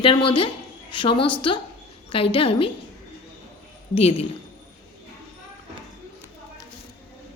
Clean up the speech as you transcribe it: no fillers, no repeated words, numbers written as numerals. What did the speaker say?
এটার মধ্যে সমস্ত কাইটা আমি দিয়ে দিলাম।